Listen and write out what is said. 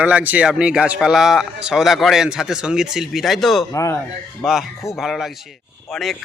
ভালো লাগছে, আপনি গাছপালা সওদা করেন, সাথে সঙ্গীত শিল্পী, তাই তো? হ্যাঁ। বাহ, খুব ভালো লাগছে। অনেক।